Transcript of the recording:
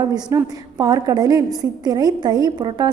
Vishnu பாற்கடலில் சித்திரை, தை, புரட்டாசி.